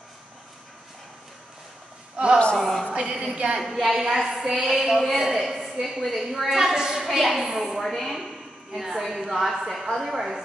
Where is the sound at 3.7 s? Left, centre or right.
Centre.